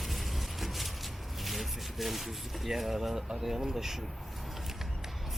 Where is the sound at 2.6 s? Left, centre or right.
Centre.